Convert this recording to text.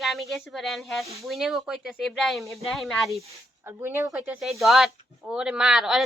আমি গেছি পরে হ্যাঁ বুইনে গো কইতেছে ইব্রাহিম ইব্রাহিম আরিফ, আর বুইনে গো কইতেছে এই ধর ওরে মার ওরে।